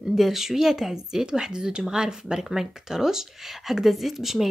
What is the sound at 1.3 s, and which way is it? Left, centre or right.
Speech, right.